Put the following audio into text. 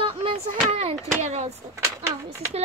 Ja, men så här är en trerads. Ja, vi ska spela.